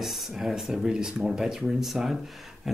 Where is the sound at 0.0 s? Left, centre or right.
Centre.